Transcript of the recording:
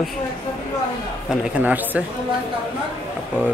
এখানে আসছে। তারপর।